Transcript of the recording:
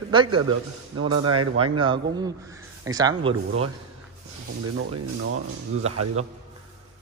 Đấy là được. Nhưng mà này của anh là cũng ánh sáng vừa đủ thôi, không đến nỗi nó dư giả gì đâu.